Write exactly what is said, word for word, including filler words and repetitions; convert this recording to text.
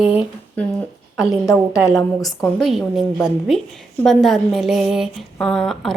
ಅಲ್ಲಿಂದ ಊಟ ಎಲ್ಲ ಮುಗಿಸ್ಕೊಂಡು ಈವ್ನಿಂಗ್ ಬಂದ್ವಿ. ಬಂದಾದಮೇಲೆ.